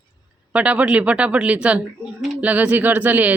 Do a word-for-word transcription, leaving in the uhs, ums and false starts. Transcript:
पटापटली पटापटली चल, लगेच इकडचं.